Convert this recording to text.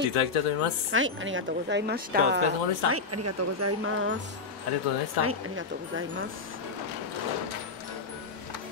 いただきたいと思います。はい、ありがとうございました。今日はお疲れ様でした。はい、ありがとうございます。ありがとうございました。はい、ありがとうございます。